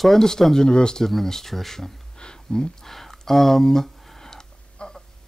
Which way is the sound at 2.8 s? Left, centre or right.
Centre.